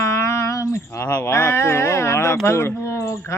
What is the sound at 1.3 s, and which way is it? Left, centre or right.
A man's voice, left.